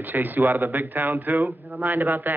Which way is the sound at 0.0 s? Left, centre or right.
Right.